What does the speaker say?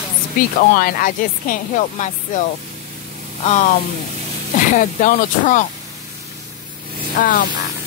Speak on. I just can't help myself. Donald Trump.